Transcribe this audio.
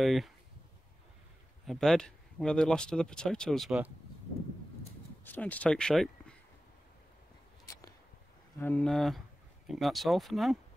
A bed where the last of the potatoes were. It's starting to take shape. And I think that's all for now.